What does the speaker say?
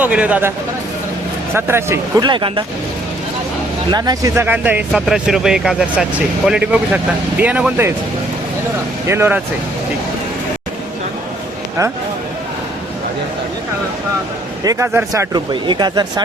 गेले दादा? 1700. कुठला आहे कांदा? नानाशीचा कांदा आहे, 1700 रुपये, 1700. क्वालिटी बघू शकता. बियाणं कोणतं आहे? येलोराचं आहे. ठीक. हा, 1060 रुपये, 1060.